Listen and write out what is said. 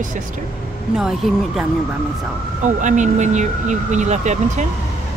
Sister? No, I came down here by myself. Oh, I mean when you left Edmonton?